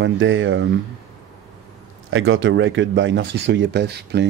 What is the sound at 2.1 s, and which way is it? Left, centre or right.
Speech, right.